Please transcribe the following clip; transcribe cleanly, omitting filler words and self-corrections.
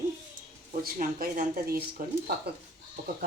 వచ్చినాక ఇదంతా తీసుకొని పక్కకు ఒక.